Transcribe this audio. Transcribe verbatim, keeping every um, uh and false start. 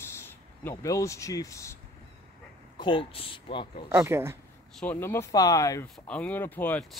No, Bills, Chiefs, Colts, Broncos. Okay. So at number five, I'm gonna put.